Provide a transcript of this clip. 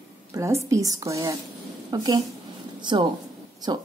plus p square. Okay, so.